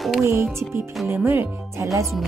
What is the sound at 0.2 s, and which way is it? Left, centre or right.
Speech, right.